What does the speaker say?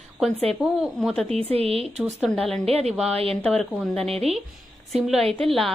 కొంతసేపు మూత తీసి చూస్తుండాలండి, అది ఎంతవరకు ఉందనేది. సిమ్లో అయితే.